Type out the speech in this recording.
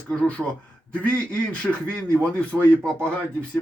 Скажу, що дві інших війни вони в своїй пропаганді всі.